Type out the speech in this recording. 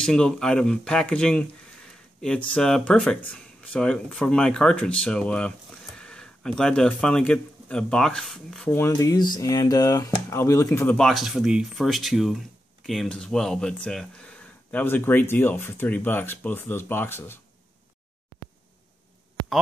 Single item packaging. It's perfect. So for my cartridge. So I'm glad to finally get a box for one of these, and I'll be looking for the boxes for the first two games as well. But that was a great deal for 30 bucks, both of those boxes.